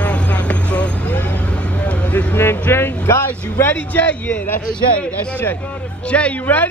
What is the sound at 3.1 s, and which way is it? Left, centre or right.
Speech, left.